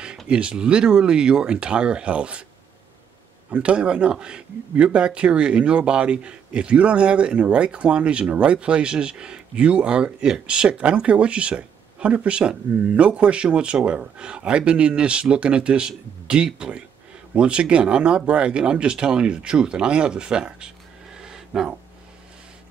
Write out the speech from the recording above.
Is literally your entire health. I'm telling you right now, your bacteria in your body, if you don't have it in the right quantities, in the right places, you are sick. I don't care what you say. 100%. No question whatsoever. I've been in this, looking at this deeply. Once again, I'm not bragging. I'm just telling you the truth, and I have the facts. Now,